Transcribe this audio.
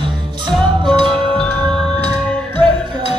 Trouble breaker.